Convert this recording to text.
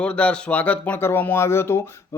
જોરદાર સ્વાગત પણ કરવામાં આવ્યું હતું.